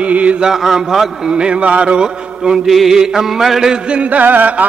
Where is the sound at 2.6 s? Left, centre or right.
Centre.